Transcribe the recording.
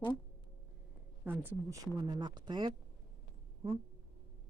هانتوما شمون على قطيب.